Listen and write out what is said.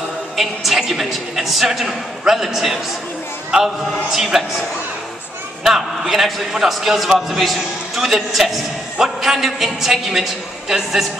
Integument and certain relatives of T-Rex. Now, we can actually put our skills of observation to the test. What kind of integument does this